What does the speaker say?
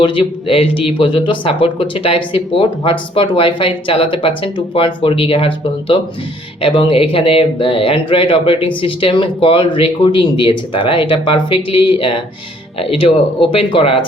4G LTE পর্যন্ত support করছে। Type C port, hotspot WiFi চালাতে পারছেন 2.4 গিগাহার্টজ পর্যন্ত। এবং এখানে Android operating system call recording দিয়েছে তারা। এটা পারফেক্টলি এটা ওপেন করা আছে।